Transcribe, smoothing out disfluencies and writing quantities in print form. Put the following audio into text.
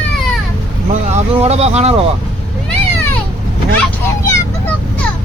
मग अजून वडापाव खाणार बाबा? नाही.